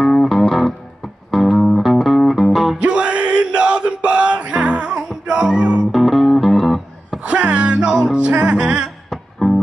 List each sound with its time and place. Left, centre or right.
0.0 s music: centre
2.8 s music: right
5.9 s music: centre
7.2 s music: right
9.1 s music: centre